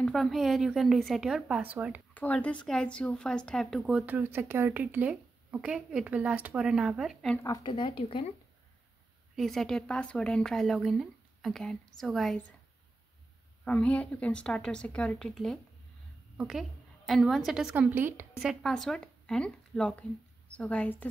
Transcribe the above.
And from here you can reset your password. For this guys, you first have to go through security delay. Okay, it will last for an hour, and after that you can reset your password and try logging in again. So guys, from here you can start your security delay. Okay, and once it is complete, reset password and log in. So guys, this